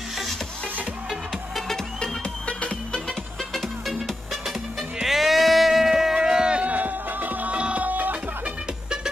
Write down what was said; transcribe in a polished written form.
Yeah.